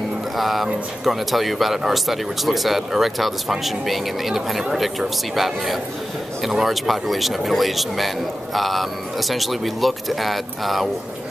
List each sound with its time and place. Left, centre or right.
0.4 s speech: centre